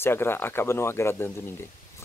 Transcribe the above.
Você acaba não agradando ninguém.